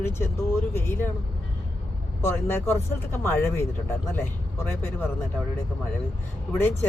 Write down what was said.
എന്തോ ഒരു വെയിലാണ്. ഇന്നലെ കുറച്ച് സ്ഥലത്തൊക്കെ മഴ പെയ്തിട്ടുണ്ടായിരുന്നു അല്ലേ? കുറേ പേര് പറഞ്ഞിട്ട് അവിടെ ഇവിടെയൊക്കെ മഴ പെയ്തു. ഇവിടെയും.